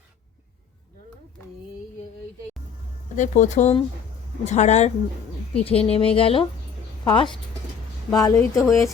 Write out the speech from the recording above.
আমাদের প্রথম ঝাড়ার পিঠে নেমে গেল ফার্স্ট, ভালোই তো হয়েছে।